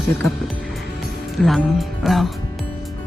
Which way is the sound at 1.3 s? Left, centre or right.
Centre.